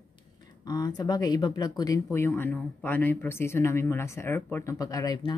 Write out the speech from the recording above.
Sa bagay, iba-vlog ko din po yung ano, paano yung proseso namin mula sa airport nung pag-arrive.